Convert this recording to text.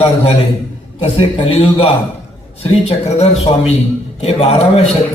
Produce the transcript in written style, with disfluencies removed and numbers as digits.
झाले, तसे कलियुगात श्री चक्रधर स्वामी हे 12व्या शतकात.